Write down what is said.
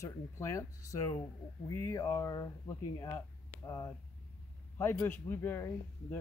Certain plant. So we are looking at highbush blueberry.